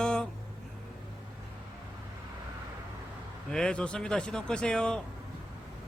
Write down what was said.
네, 좋습니다. 시동 끄세요.